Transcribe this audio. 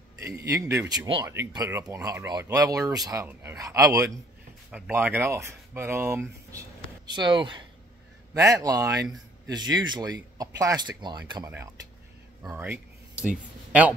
You can do what you want. You can put it up on hydraulic levelers. I don't know. I wouldn't. I'd black it off. But so that line is usually a plastic line coming out. All right. The out.